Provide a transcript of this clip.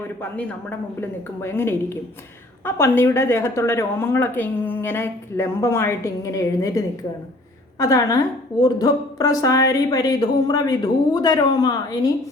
ഒരു പന്നി നമ്മുടെ മുമ്പിൽ നിൽക്കുമ്പോൾ എങ്ങനെ ഇരിക്കും? ആ പന്നിയുടെ ദേഹത്തുള്ള രോമങ്ങളൊക്കെ ഇങ്ങനെ ലംബമായിട്ട് ഇങ്ങനെ എഴുന്നേറ്റ് നിൽക്കുകയാണ്. അതാണ് ഊർധ്വപ്രസാരി പരിധൂമ്ര വിധൂത രോമ. ഇനി